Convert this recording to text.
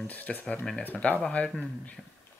Und deshalb hat man ihn erstmal da behalten. Ich